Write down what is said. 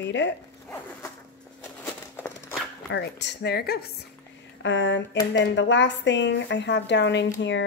It. All right, there it goes. And then the last thing I have down in here.